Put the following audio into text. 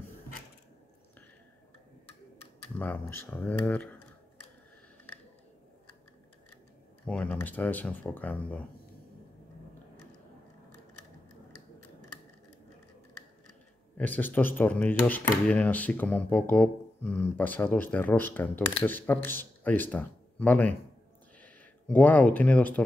Vamos a ver. Bueno, me está desenfocando. Es estos tornillos que vienen así como un poco pasados de rosca. Entonces, ups, ahí está, ¿vale? ¡Guau! Tiene dos tornillos.